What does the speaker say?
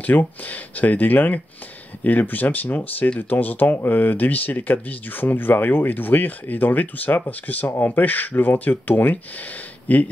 Ventilo, ça les déglingue. Et le plus simple sinon, c'est de temps en temps dévisser les 4 vis du fond du vario et d'ouvrir et d'enlever tout ça parce que ça empêche le ventilo de tourner et